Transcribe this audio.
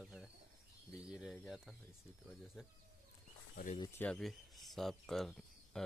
मैं बिजी रह गया था इसी वजह से। और ये देखिए अभी साफ कर।